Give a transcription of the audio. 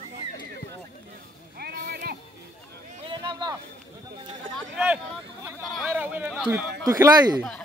Tui khilai.